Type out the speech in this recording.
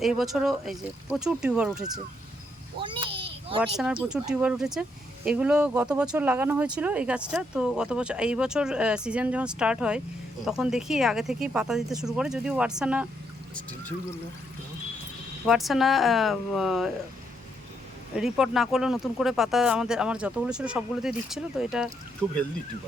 এই বছরও এই যে প্রচুর টিউবার উঠেছে, ওয়াটসানার প্রচুর টিউবার উঠেছে। এগুলো গত বছর লাগানো হয়েছিল এই গাছটা। তো গত বছর, এই বছর সিজন যখন স্টার্ট হয় তখন দেখি আগে থেকেই পাতা দিতে শুরু করে। যদিও ওয়াটসানা রিপোর্ট না করলেও নতুন করে পাতা আমার যতগুলো ছিল সবগুলোতেই দিচ্ছিল। তো এটা খুব হেলদি টিউবার।